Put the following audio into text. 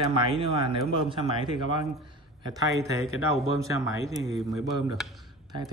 Xe máy, nhưng mà nếu bơm xe máy thì các bác phải thay thế cái đầu bơm xe máy thì mới bơm được. Thay thế.